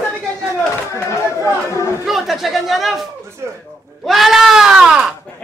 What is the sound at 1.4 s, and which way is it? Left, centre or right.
Chatter, left.